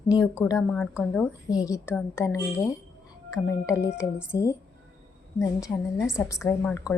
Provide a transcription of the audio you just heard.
ನೀವು ಕೂಡ ಮಾಡಿಕೊಂಡು ಹೇಗಿತ್ತು ಅಂತ ನನಗೆ ಕಮೆಂಟಲ್ಲಿ ತಿಳಿಸಿ. ನನ್ನ ಚಾನಲ್ನ ಸಬ್ಸ್ಕ್ರೈಬ್ ಮಾಡ್ಕೊಳ್ಳಿ.